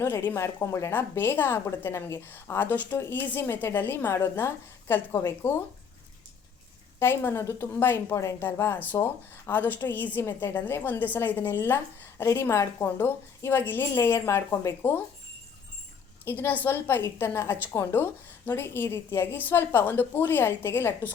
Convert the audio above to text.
Ready ಮಾಡ್ಕೊಂಬಿಡೋಣ, ಬೇಗ ಆಗ್ಬಿಡುತ್ತೆ ನಮಗೆ. ಆದಷ್ಟು ಈಸಿ ಮೆಥಡಲ್ಲಿ ಮಾಡೋದನ್ನ ಕಲ್ತ್ಕೋಬೇಕು. ಟೈಮ್ ಅನ್ನೋದು ತುಂಬ ಇಂಪಾರ್ಟೆಂಟ್ ಅಲ್ವಾ? ಸೊ ಆದಷ್ಟು ಈಸಿ ಮೆಥಡ್ ಅಂದರೆ ಒಂದೇ ಸಲ ಇದನ್ನೆಲ್ಲ ರೆಡಿ ಮಾಡಿಕೊಂಡು ಇವಾಗ ಇಲ್ಲಿ ಲೇಯರ್ ಮಾಡ್ಕೊಬೇಕು. ಇದನ್ನು ಸ್ವಲ್ಪ ಹಿಟ್ಟನ್ನು ಹಚ್ಕೊಂಡು ನೋಡಿ, ಈ ರೀತಿಯಾಗಿ ಸ್ವಲ್ಪ ಒಂದು ಪೂರಿ ಅಳತೆಗೆ.